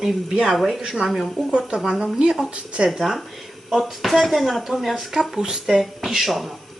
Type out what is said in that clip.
Białej, już mam ją ugotowaną, nie odcedzam. Odcedzę natomiast kapustę kiszoną.